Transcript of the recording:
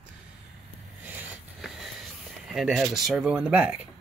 And it has a servo in the back.